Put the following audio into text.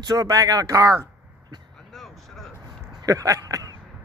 To the back of a car. I know, shut up.